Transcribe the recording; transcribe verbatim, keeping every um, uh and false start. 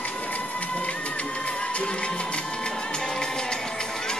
(no speech)